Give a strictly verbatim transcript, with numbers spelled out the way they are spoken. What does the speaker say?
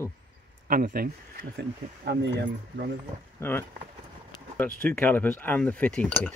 And the thing, the fitting kit, and the um, runners. All right. That's two calipers and the fitting kit.